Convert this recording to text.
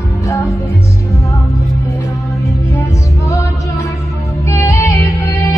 Love is strong, it only cares for joyful giving.